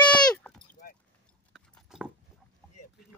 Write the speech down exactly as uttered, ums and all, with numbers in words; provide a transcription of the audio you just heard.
Right. Yeah,